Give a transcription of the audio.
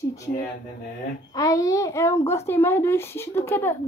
Stitch, né? Aí eu gostei mais do Stitch do que